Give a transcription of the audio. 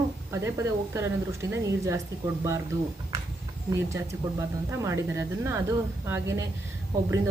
ಪದೇ ಪದೇ ಹೋಗ್ತಾರೆ ಅನ್ನೋ ದೃಷ್ಟಿಯಿಂದ ನೀರು ಜಾಸ್ತಿ ಕೊಡಬಾರ್ದು, ನೀರು ಜಾಸ್ತಿ ಕೊಡಬಾರ್ದು ಅಂತ ಮಾಡಿದ್ದಾರೆ ಅದನ್ನು. ಅದು ಹಾಗೆಯೇ ಒಬ್ಬರಿಂದ.